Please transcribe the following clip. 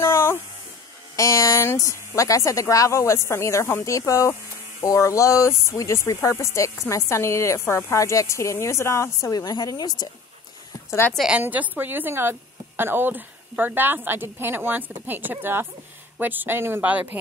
And like I said, the gravel was from either Home Depot or Lowe's. We just repurposed it because my son needed it for a project. He didn't use it all, so we went ahead and used it. So that's it. And just we're using an old bird bath. I did paint it once, but the paint chipped off, which I didn't even bother painting.